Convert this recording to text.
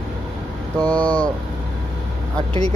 तो।